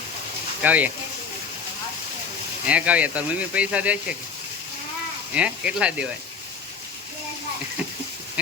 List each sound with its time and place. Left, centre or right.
0.6 s speech: centre
2.6 s speech: centre
5.3 s speech: centre